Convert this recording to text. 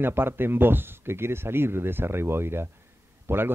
Una parte en vos que quiere salir de esa Rivoira. Por algo.